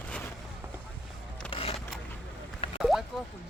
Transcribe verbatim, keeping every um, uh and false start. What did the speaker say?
나갈 것 같고.